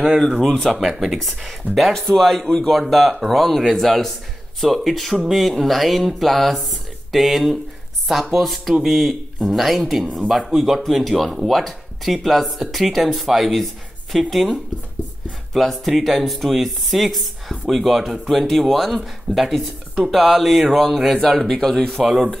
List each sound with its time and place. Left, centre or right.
0.2 s speech: centre
0.7 s speech: centre